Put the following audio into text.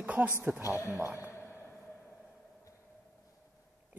Gekostet haben mag.